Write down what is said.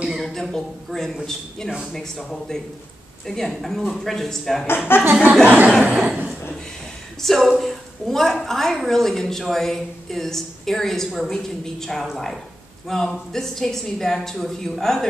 Little dimple grin, which, you know, makes the whole day. Again, I'm a little prejudiced about him. So what I really enjoy is areas where we can be childlike. Well, this takes me back to a few other